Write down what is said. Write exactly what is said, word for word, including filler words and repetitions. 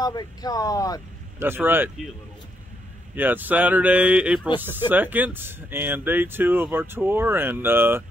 Comic Con. That's right. Yeah, it's Saturday, April second, and day two of our tour, and uh,